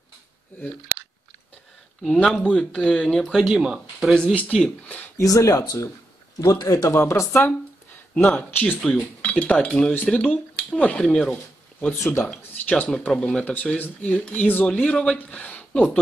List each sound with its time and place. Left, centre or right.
2.4 s speech: centre
3.3 s speech: centre
4.1 s speech: centre
5.1 s speech: left
6.9 s speech: left
8.3 s speech: left
10.0 s speech: centre
10.3 s speech: centre
11.9 s speech: left
12.5 s speech: left